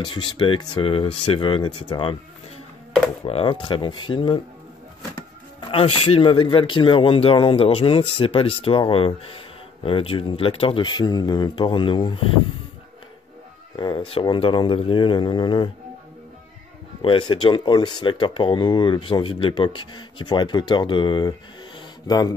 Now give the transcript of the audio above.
Suspect, Seven, etc. Donc voilà, très bon film. Un film avec Val Kilmer, Wonderland. Alors je me demande si c'est pas l'histoire de l'acteur de film porno. Sur Wonderland Avenue, non, non, non, non. Ouais, c'est John Holmes, l'acteur porno le plus en vue de l'époque, qui pourrait être l'auteur d'un